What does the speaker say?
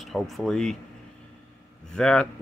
Hopefully that